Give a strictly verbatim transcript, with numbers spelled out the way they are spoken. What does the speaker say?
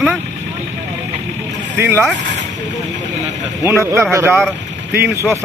ना तीन लाख उनहत्तर हजार तीन सौ।